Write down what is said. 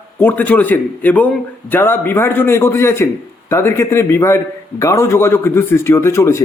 করতে চলেছেন এবং যারা বিবাহের জন্য এগোতে চাইছেন তাদের ক্ষেত্রে বিবাহের গাঢ় যোগাযোগ কিন্তু সৃষ্টি হতে চলেছে।